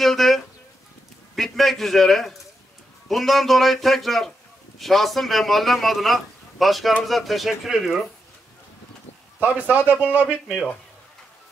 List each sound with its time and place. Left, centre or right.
0.0 s a sound: centre
1.3 s a man's voice: centre
9.4 s speech: centre